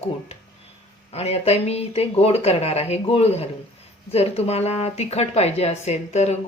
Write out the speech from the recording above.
कूट. आणि आता मी इथे गोड करणार आहे गूळ घालून. जर तुम्हाला तिखट पाहिजे असेल तर.